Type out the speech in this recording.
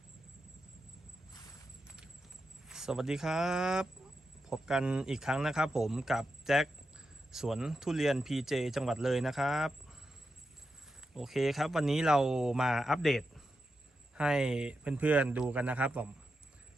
สวัสดีครับ พบกันอีกครั้งนะครับผมกับแจ็ค สวนทุเรียน PJ จังหวัดเลยนะครับ โอเคครับ วันนี้เรามาอัปเดต ให้เพื่อนๆดูกันนะครับผม